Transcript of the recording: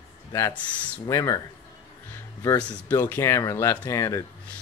That's Swimmer versus Bill Cameron, left-handed.